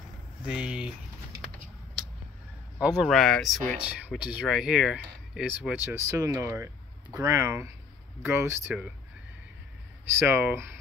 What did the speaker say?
The override switch, which is right here, is what your solenoid ground goes to. So